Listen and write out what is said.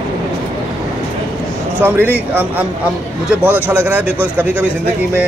So I am really मुझे बहुत अच्छा लग रहा है because कभी कभी ज़िंदगी में।